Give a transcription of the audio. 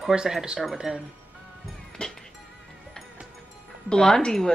Of course I had to start with him. Blondie.